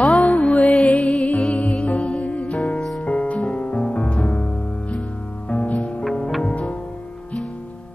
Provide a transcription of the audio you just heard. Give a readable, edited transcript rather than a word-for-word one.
Always.